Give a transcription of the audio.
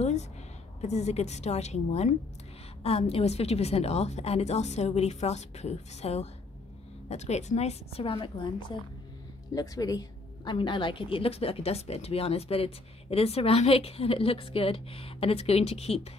But this is a good starting one. It was 50% off, and it's also really frostproof, so that's great. It's a nice ceramic one, so it looks really, I mean, I like it. It looks a bit like a dustbin, to be honest, but it is ceramic and it looks good, and it's going to keep